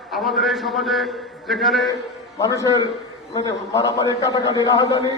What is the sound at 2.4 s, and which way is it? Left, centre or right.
A man's voice, centre.